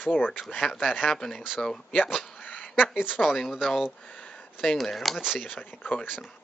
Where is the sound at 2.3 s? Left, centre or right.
Left.